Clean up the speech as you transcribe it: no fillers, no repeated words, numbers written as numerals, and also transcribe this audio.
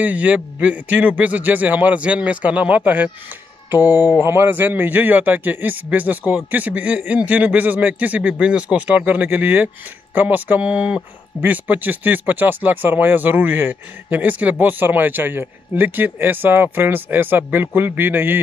ये तीनों बिजनेस जैसे हमारे जहन में इसका नाम आता है तो हमारे जहन में यही आता है कि इस बिज़नेस को किसी भी इन तीनों बिज़नेस में किसी भी बिज़नेस को स्टार्ट करने के लिए कम अज़ कम 20, 25, 30, 50 लाख सरमाया ज़रूरी है, यानी इसके लिए बहुत सरमाया चाहिए। लेकिन ऐसा फ्रेंड्स, ऐसा बिल्कुल भी नहीं।